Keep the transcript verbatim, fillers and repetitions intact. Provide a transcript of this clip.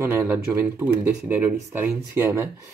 La gioventù, il desiderio di stare insieme.